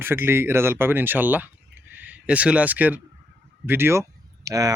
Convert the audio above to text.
Perfectly result পাবেন ইনশাল্লাহ। এ ছিল আজকের ভিডিও।